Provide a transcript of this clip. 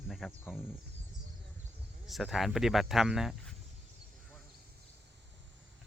นะครับของ สถานปฏิบัติธรรมนะ